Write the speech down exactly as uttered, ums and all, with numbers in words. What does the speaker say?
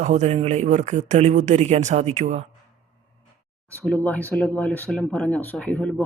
സഹോദരങ്ങളെ ഇവർക്ക് തെളിവുദ്ധരിക്കാൻ സാധിക്കുക? റസൂലുള്ളാഹി സ്വല്ലല്ലാഹു അലൈഹി വസല്ലം പറഞ്ഞ സ്വഹീഹുൽ.